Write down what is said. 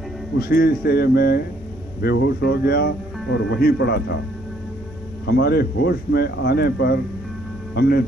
उसी से मैं बेहोश हो गया और वहीं पड़ा था। हमारे होश में आने पर हमने।